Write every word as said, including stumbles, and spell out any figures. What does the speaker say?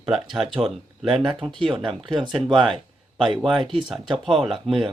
ประชาชนและนักท่องเที่ยวนำเครื่องเส้นไหว้ไปไหว้ที่ศาลเจ้าพ่อหลักเมือง